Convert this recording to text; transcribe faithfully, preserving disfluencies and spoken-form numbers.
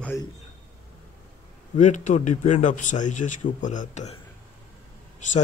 भाई, वेट तो depend of sizes के ऊपर आता है।